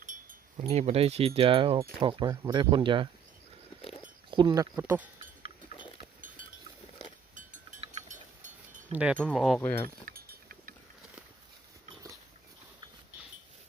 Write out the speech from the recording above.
วันนี้บ่ได้ฉีดยาออกคอกมา บ่ได้พ่นยา ขุ่นนักปะโต๊ะ แดดมันบ่ออกเลยครับ